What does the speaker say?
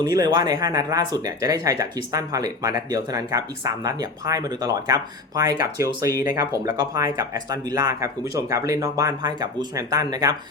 รงนี้เลยว่าใน 5 นัดล่าสุดเนี่ยจะได้ชัยจากคริสตัลพาเลซมานัดเดียวเท่านั้นครับ อีก 3 นัดเนี่ยพ่ายมาโดยตลอดครับพ่ายกับเชลซีนะครับผมแล้วก็พ่ายกับแอสตันวิลล่าครับคุณผู้ชมครับเล่นนอกบ้านพ่ายกับวูฟแฮมตันนะครับ